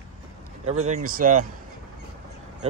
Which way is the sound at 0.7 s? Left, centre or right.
Right.